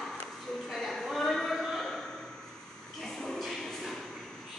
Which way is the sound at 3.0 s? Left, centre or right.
Centre.